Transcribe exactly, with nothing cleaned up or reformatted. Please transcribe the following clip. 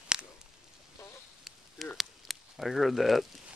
Here. I heard that.